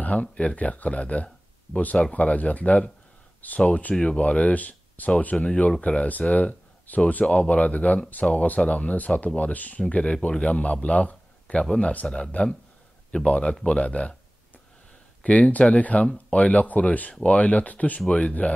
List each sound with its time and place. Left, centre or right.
0.0 s speech: left
6.2 s a sound: left
7.1 s a man's voice: left
15.2 s speech: left